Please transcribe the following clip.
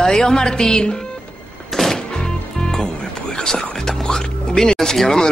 Adiós, Martín. ¿Cómo me pude casar con esta mujer? Vino y hablamos.